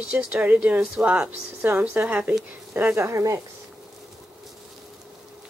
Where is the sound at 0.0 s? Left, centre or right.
Centre.